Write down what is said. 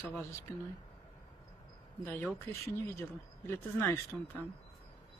Сова за спиной. Да, елка еще не видела. Или ты знаешь, что он там?